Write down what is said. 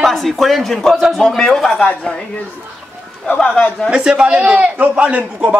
Pase, kote n jwenn kòb sa? Bon, men yo pa ka di anyen, Jezi. Yo pa ka di anyen. Mesye pale non, yo pale n pou kòb.